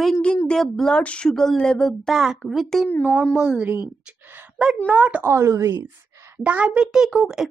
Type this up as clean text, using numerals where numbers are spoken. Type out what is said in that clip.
Bringing their blood sugar level back within normal range, but not always. Diabetic who